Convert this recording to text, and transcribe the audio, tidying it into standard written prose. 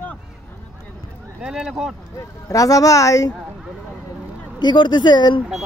রাজা ভাই কি করতেছেন?